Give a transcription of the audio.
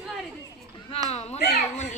हा, म्हणून म्हणलं.